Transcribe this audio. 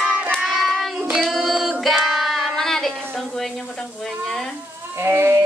Sekarang juga. Mana, Adik? Potong kuenya, potong kuenya.